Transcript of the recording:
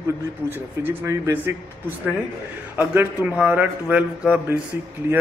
कुछ भी पूछ रहे हैं। फिजिक्स में भी बेसिक पूछते हैं। अगर तुम्हारा 12 का बेसिक क्लियर।